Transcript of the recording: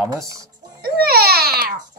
Thomas.